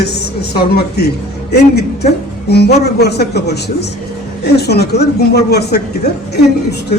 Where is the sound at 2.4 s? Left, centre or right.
Left.